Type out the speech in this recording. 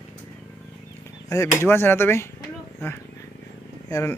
Ay, videohan sa nato be. Ha. Meron.